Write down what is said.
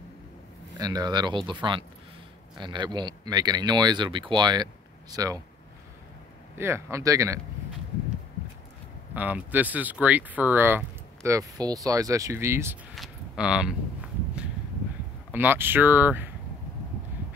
And that'll hold the front, and it won't make any noise. It'll be quiet. So yeah, I'm digging it. This is great for the full-size SUVs. I'm not sure.